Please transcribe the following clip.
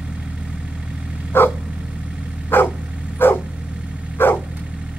(no speech)